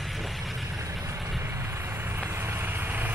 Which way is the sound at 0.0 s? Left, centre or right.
Centre.